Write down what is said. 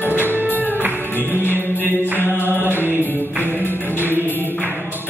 നീ എന്റെ ചാരയുണ്ടെങ്കിൽ.